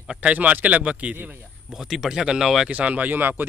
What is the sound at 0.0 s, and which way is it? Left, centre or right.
A man's voice, centre.